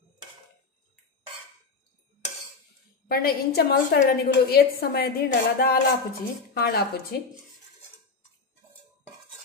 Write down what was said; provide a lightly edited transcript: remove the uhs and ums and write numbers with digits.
ಪಂಡ ಇಂಚ ಮಲ್ತರಡ ನಿಗುಲು ಏತ್ ಸಮಯ ದೀಂಡಲ ದಾಲಾಪುಜಿ ಹಾಳಾಪುಜಿ.